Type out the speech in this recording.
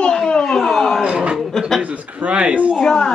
Jesus Christ.